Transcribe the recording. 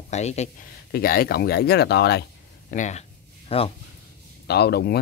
Cái rễ, cọng rễ rất là to đây nè, thấy không? To đùng.